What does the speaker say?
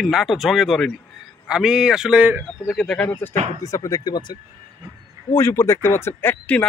নাটও জঙে ধরেনি। আমি আসলে আপনাদেরকে দেখানোর চেষ্টা করতেছি, আপনি দেখতে পাচ্ছেন ওই উপর দেখতে পাচ্ছেন একটি নাট।